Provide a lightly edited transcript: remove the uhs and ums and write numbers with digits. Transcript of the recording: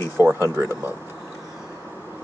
8,400 a month.